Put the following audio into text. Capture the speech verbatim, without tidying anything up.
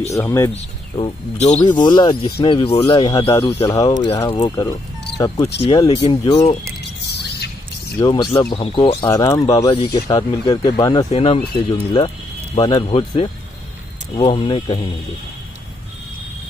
हमें जो भी बोला, जिसने भी बोला यहाँ दारू चढ़ाओ, यहाँ वो करो, सब कुछ किया, लेकिन जो जो मतलब हमको आराम बाबा जी के साथ मिलकर के बानर सेना से जो मिला, बानर भोज से, वो हमने कहीं नहीं देखा।